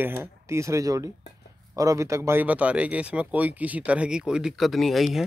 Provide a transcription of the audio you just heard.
हैं तीसरे जोड़ी, और अभी तक भाई बता रहे हैं कि इसमें कोई किसी तरह की कोई दिक्कत नहीं आई है।